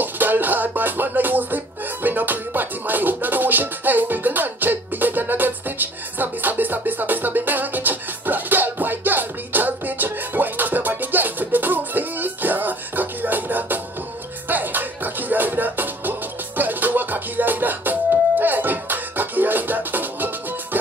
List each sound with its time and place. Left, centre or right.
0.0 s music: right